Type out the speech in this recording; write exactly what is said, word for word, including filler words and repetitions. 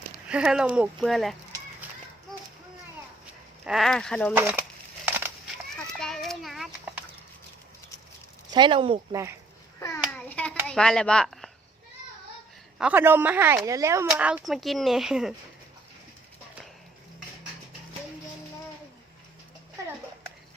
น้องหมุกเมื่อแหละ มุกเมื่อแล้ว อ่าขนมเนี่ย ขอบใจเลยนะ ใช้น้องหมุกนะ มาเลย มาแล้วบะเอาขนมมาให้เร็วๆมาเอามากินนี่ เย็นๆเลยขนม